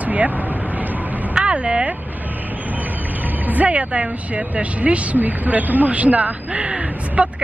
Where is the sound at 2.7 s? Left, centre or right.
Right.